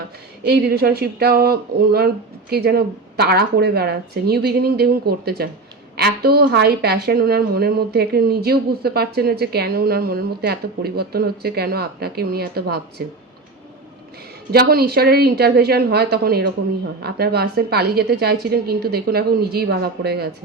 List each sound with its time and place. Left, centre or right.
0.4 s a woman's voice: right
14.5 s a woman's voice: right